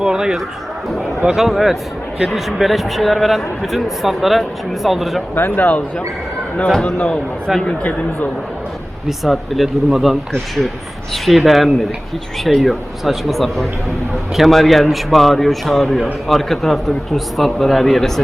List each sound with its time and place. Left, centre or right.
0.0 s a man's voice: centre
5.3 s speech: left
6.7 s a man's voice: centre
7.6 s speech: left
9.0 s a man's voice: centre